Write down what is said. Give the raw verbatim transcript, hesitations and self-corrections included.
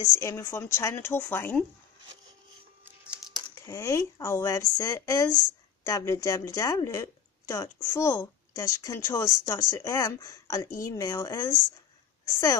Is Amy from China Tool Fine. Okay, our website is w w w dot flow dash controls dot com and email is sales.